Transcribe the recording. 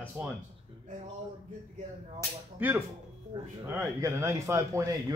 That's one. Beautiful. All right, you got a 95.8. You